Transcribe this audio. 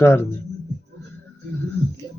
Шикарний.